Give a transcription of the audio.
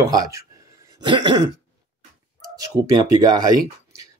Rádio. Desculpem a pigarra aí.